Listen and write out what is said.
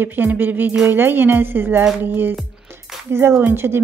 Yepyeni bir video ile yine sizlerleyiz. Güzel oyuncu.